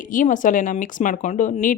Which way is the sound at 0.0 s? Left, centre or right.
Left.